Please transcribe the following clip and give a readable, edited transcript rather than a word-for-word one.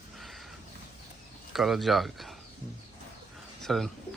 কালো জাগ। ছাড়েন।